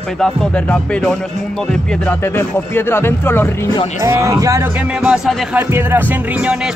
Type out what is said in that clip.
Pedazo de rapero, no es mundo de piedra, te dejo piedra dentro los riñones. Claro que me vas a dejar piedras en riñones.